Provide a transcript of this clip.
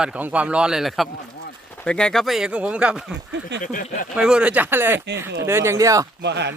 ของความร้อนเลยแหละครับ เป็นไงครับพระเอกของผมครับ ไม่พูดไม่จาเลย เดินอย่างเดียว มาหัน